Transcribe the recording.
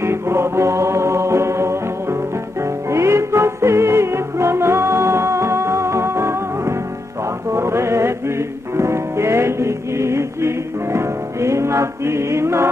Χρονών, 20 χρονών, σαν χορεύει και λυγίζει την Αθήνα.